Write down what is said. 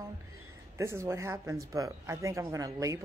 This is what happens, but I think I'm going to label.